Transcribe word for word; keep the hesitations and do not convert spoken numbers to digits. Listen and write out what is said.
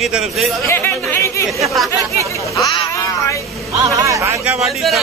की तरफ से। आज का पार्टी।